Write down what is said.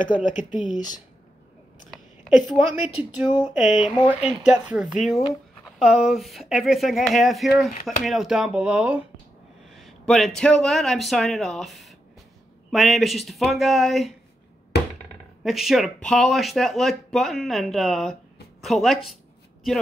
A good look at these. If you want me to do a more in-depth review of everything I have here, let me know down below. But until then, I'm signing off. My name is Just a Fun Guy. Make sure to polish that like button and collect,